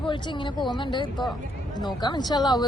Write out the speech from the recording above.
പൊളിച്ച് ഇങ്ങനെ പോകുന്നുണ്ട്. ഇപ്പൊ നോക്കാം ഇൻഷാല്ലാ.